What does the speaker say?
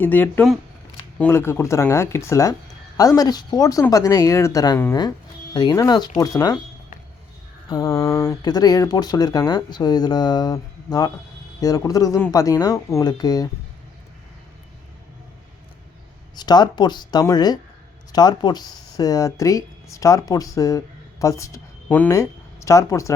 இந்த 8ம் உங்களுக்கு கொடுத்துறாங்க கிட்ஸில். அது மாதிரி ஸ்போர்ட்ஸ்னு பார்த்தீங்கன்னா 7 தராங்கங்க. அது என்னென்ன ஸ்போர்ட்ஸ்னால் கிட்டத்தட்ட 7 ஸ்போர்ட்ஸ் சொல்லியிருக்காங்க. ஸோ இதில் கொடுத்துருக்குறதுன்னு பார்த்தீங்கன்னா உங்களுக்கு Star Sports Tamil, Star Sports 3, Star Sports first 1, Star Sports.